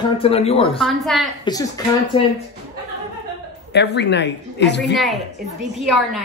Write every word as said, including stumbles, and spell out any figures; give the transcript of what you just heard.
Content on yours. More content. It's just content. Every night is Every night is V P R night.